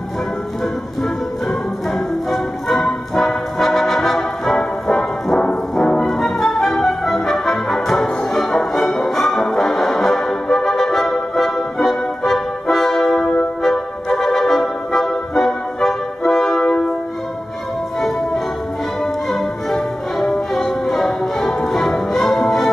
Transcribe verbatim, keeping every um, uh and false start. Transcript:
(no speech)